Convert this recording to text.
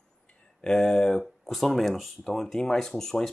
custando menos. Então ele tem mais funções.